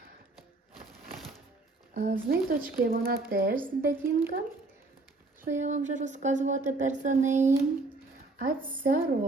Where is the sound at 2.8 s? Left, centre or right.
Right.